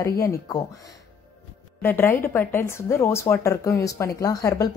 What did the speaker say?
நிறைய நிற்கும். இந்த ட்ரைடு பெட்டல்ஸ் வந்து ரோஸ் வாட்டருக்கும் யூஸ் பண்ணிக்கலாம், ஹெர்பல்.